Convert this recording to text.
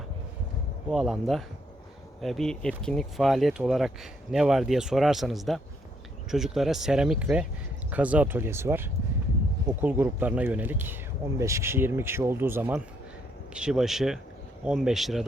Bu alanda bir etkinlik, faaliyet olarak ne var diye sorarsanız da çocuklara seramik ve kazı atölyesi var. Okul gruplarına yönelik 15 kişi 20 kişi olduğu zaman kişi başı 15 liradan.